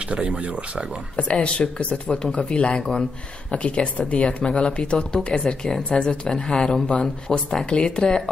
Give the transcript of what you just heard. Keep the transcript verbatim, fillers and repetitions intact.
Magyarországon. Az elsők között voltunk a világon, akik ezt a díjat megalapítottuk, ezerkilencszázötvenháromban hozták létre.